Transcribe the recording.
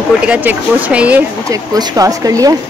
कोटे का check post है ये, check post cross कर लिया।